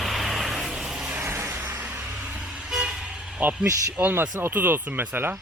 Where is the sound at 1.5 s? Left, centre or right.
Right.